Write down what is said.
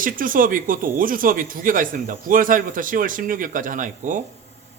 10주 수업이 있고 또 5주 수업이 두 개가 있습니다. 9월 4일부터 10월 16일까지 하나 있고.